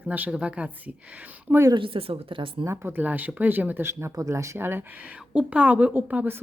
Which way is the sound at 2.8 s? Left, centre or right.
Right.